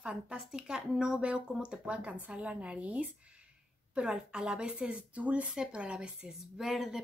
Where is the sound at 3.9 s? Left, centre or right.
Centre.